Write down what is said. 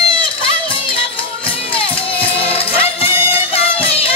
Vale a morrer.